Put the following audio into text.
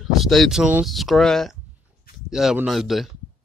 Stay tuned, subscribe. Y'all have a nice day.